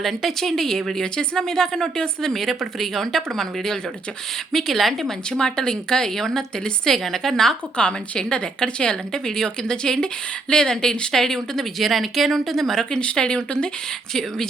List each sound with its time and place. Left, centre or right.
0.0 s a woman's voice: centre
1.0 s a woman's voice: left
5.3 s a woman's voice: centre
7.8 s a woman's voice: left
11.8 s speech: centre
13.1 s a woman's voice: left
14.1 s a woman's voice: centre